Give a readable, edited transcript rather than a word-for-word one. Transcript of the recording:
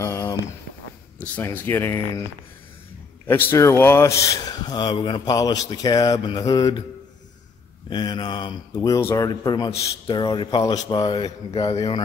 This thing's getting exterior wash. We're going to polish the cab and the hood. And the wheels are already pretty much, they're already polished by the guy, the owner.